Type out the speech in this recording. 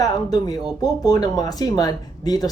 Ang dumi o pupo ng mga seaman dito.